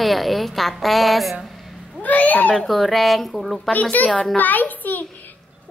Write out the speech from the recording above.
Ya kates. Sambal goreng, kulupan mesti ono. Spicy.